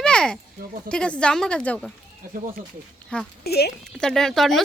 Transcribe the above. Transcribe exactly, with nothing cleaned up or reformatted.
ঠিক আছে, যাও, আমার কাছে যাও গা। হ্যাঁ, তোর তোর।